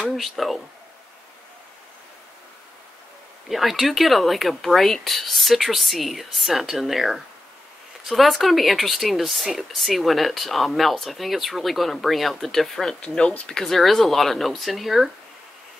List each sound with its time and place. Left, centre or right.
0.1 s speech: centre
3.4 s speech: centre
13.0 s speech: centre